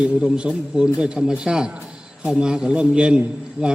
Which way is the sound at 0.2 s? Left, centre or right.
Centre.